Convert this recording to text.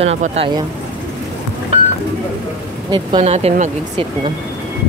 Na po tayo. Need po natin mag-exit na.